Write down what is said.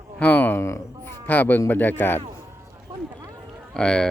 เฮาพาเบิ่งบรรยากาศ